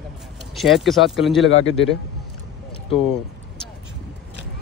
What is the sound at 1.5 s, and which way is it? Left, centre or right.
Speech, left.